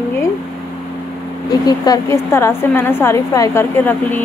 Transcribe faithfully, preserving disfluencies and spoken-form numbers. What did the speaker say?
एक एक करके इस तरह से मैंने सारी फ्राई करके रख ली।